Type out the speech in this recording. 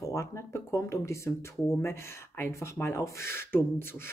Verordnet bekommt, um die Symptome einfach mal auf stumm zu schalten.